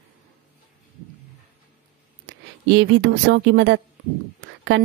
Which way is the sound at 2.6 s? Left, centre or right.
Right.